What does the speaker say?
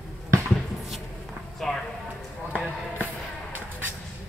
Sorry. All good.